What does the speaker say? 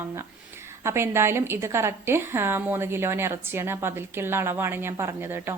വാങ്ങുക. അപ്പോൾ എന്തായാലും ഇത് കറക്റ്റ് 3 കിലോന് ഇറച്ചിയാണ്. അപ്പോൾ അതിലേക്കുള്ള അളവാണ് ഞാൻ പറഞ്ഞത് കേട്ടോ.